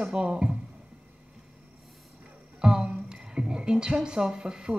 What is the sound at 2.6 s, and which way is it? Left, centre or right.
A woman's voice, centre.